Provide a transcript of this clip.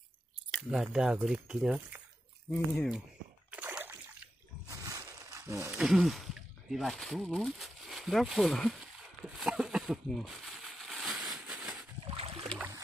Lada ko dikit nyo. Iyo. Di batu lu. Dapur lah.